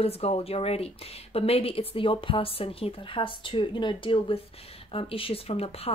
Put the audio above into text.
As gold, you're ready. But maybe it's your person here that has to, you know, deal with issues from the past.